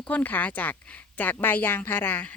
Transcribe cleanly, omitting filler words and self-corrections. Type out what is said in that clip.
คนขาจากใบยางพารา